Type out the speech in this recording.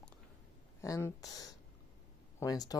And we install.